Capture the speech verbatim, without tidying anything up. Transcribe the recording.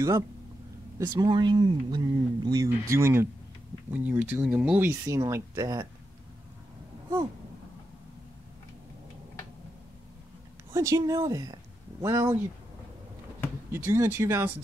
Up this morning when we were doing a when you were doing a movie scene like that. Oh, what'd you know that? Well, you you're doing a two thousand.